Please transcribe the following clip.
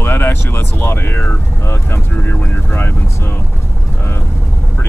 That actually lets a lot of air come through here when you're driving, so pretty